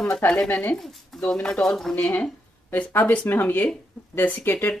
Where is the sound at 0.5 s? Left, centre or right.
Left.